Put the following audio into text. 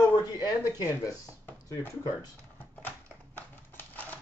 Rookie and the canvas. So you have two cards.